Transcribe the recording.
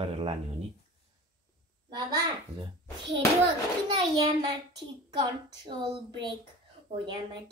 गरेर लाने हो नि। बाबा। हजुर। हेर्नु, किन यहाँ माथि कन्ट्रोल ब्रेक हो यहाँ माथि।